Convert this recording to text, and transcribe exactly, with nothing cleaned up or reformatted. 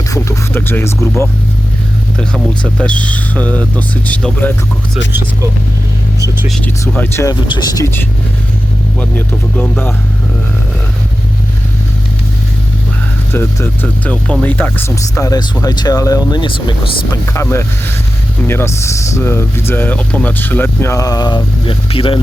Funtów, także jest grubo. Te hamulce też e, dosyć dobre, tylko chcę wszystko przeczyścić, słuchajcie, wyczyścić. Ładnie to wygląda. E, Te, te, te, te opony i tak są stare, słuchajcie, ale one nie są jakoś spękane. Nieraz e, widzę opona trzyletnia, jak Pirelli.